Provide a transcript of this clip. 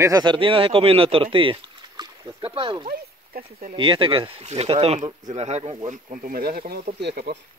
Esa sardina se comió una tortilla. Es capaz. Casi se la ¿Y este qué es? Si la sabe con tu media se come una tortilla, es capaz.